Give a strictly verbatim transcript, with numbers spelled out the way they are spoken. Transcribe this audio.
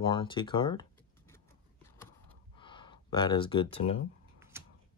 Warranty card. That is good to know.